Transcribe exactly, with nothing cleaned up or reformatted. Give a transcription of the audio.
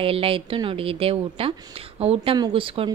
ಎಲ್ಲ ಇತ್ತು ನೋಡಿ. ಇದೇ ಊಟ. ಊಟ ಮುಗಿಸ್ಕೊಂಡು.